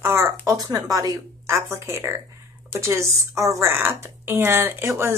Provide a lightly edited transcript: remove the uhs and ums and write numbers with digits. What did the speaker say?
Our Ultimate Body Applicator, which is our wrap, and it was